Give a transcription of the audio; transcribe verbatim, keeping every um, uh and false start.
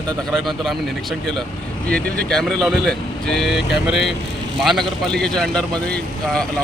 त्या तक्रारीनंतर आम्ही निरीक्षण केलं की येथील जे कॅमेरे लावलेले आहेत, जे कॅमेरे महानगरपालिकेच्या अंडरमध्ये अ, लाव.